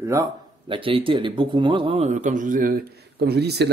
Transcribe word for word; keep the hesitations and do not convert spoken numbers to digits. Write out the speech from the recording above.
Là, la qualité, elle est beaucoup moindre, hein. Comme je vous ai, comme je vous dis, c'est de